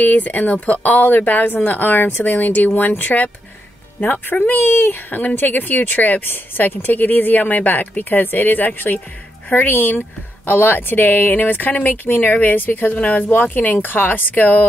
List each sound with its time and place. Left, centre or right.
0.0 s speech: left